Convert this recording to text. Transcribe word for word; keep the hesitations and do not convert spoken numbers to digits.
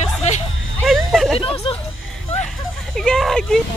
Gagi.